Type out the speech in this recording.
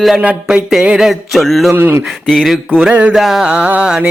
நட்பை தேடச் சொல்லும் திருக்குறள் தானே.